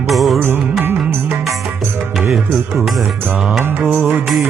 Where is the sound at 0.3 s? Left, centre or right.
Right.